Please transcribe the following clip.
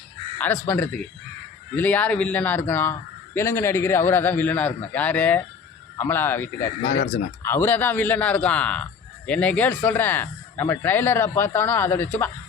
Arrest பண்ணுறதுக்கு. இதில் யார் வில்லனாக இருக்கணும்? தெலுங்கு நடிகர் அவராக தான் வில்லனாக இருக்கணும். யார்? அமலா வீட்டுக்காரர் நாகார்ஜுனா. அவராக தான் வில்லனாக இருக்கான். என்னை கேட்டு சொல்கிறேன், நம்ம ட்ரைலரை பார்த்தானோ அதோட சும்மா.